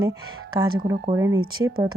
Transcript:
কাজগুলো করে নিচ্ছি। প্রথম।